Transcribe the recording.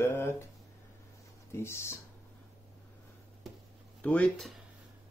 Back this to it.